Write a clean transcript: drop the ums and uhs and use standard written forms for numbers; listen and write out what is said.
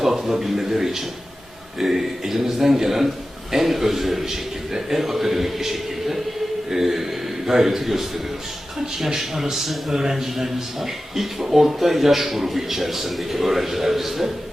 Atılabilmeleri için elimizden gelen en özverili şekilde, en akademik bir şekilde gayreti gösteriyoruz. Kaç yaş arası öğrencilerimiz var? İlk ve orta yaş grubu içerisindeki öğrenciler bizde.